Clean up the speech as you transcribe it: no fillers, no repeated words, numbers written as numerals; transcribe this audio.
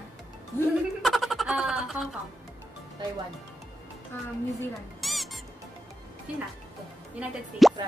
Hong Kong. Taiwan. New Zealand. Finland. United States.